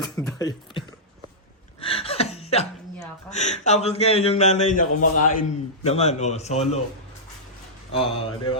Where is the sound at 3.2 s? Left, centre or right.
Left.